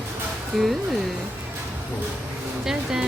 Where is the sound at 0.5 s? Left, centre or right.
Centre.